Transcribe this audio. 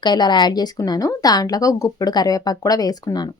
అలా యాడ్ చేసుకున్నాను. దాంట్లో ఒక గుప్పుడు కరివేపాకు కూడా వేసుకున్నాను.